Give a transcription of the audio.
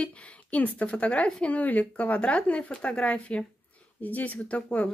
Инста-фотографии, ну или квадратные фотографии. Здесь вот такой.